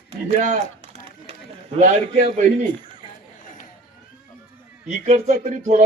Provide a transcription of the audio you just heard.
की ह्या लाडक्या बहिणी इकडचा तरी थोडा.